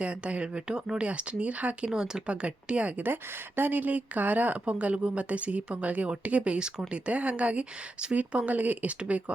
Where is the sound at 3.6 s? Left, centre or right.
Right.